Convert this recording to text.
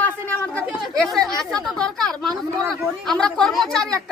আসেনি আমাদের কাছে, এসে আসা তো দরকার। মানুষ, আমরা কর্মচারী একটা।